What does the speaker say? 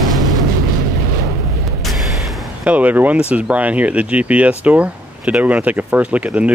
Hello everyone, this is Brian here at the GPS store. Today we're going to take a first look at the new